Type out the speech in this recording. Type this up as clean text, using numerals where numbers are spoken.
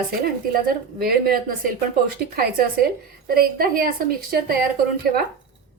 असेल आणि तिला जर वेळ मिळत नसेल पण पौष्टिक खायचं असेल तर एकदा हे असं मिक्सचर तयार करून ठेवा.